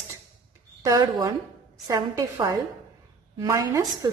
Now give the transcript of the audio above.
Third one, 75 minus